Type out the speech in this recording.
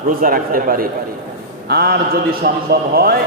রোজা রাখতে পারি। আর যদি সম্ভব হয়।